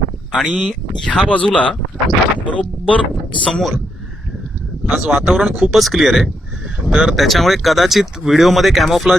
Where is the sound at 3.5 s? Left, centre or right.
Centre.